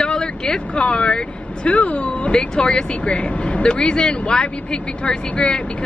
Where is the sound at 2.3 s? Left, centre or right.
Left.